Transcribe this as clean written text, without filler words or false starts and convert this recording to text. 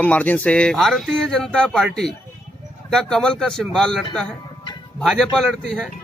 Margin से। Bharatiya Janata party का कमल का सिंबल लड़ता है, भाजपा लड़ती है।